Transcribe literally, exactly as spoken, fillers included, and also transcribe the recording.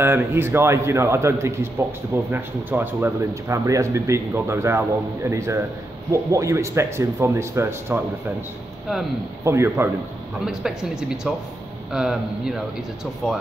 Um, he's a guy, you know, I don't think he's boxed above national title level in Japan, but he hasn't been beaten God knows how long. And he's a. What, what are you expecting from this first title defence? Um, from your opponent? I'm expecting it to be tough. Um, you know, he's a tough fighter.